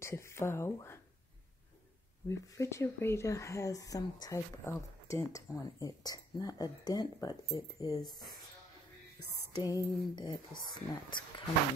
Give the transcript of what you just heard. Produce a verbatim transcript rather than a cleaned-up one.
Tefal refrigerator has some type of dent on it. Not a dent, but it is a stain that is not coming.